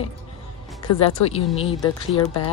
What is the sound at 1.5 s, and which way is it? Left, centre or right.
Speech, centre.